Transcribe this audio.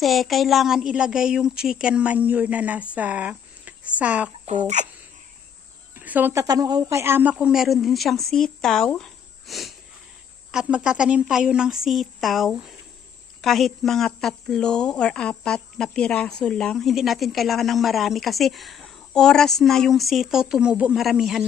Kasi kailangan ilagay yung chicken manure na nasa sako. So magtatanong ako kay ama kung meron din siyang sitaw. At magtatanim tayo ng sitaw kahit mga 3 or 4 na piraso lang. Hindi natin kailangan ng marami kasi oras na yung sitaw tumubo, maramihan.